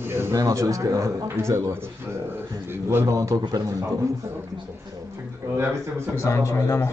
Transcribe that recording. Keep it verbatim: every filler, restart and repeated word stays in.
Nemal čo exilovat. Ledva mám toľko permanentov. Za ničím inám.